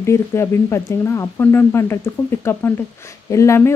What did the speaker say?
எப்படி இருக்குது அப்படின்னு பார்த்தீங்கன்னா, up and down பண்ணுறதுக்கும் பிக்கப் பண்ணுறது எல்லாமே.